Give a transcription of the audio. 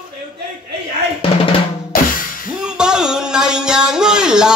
Điều chi chỉ vậy? Bơ này nhà ngươi là.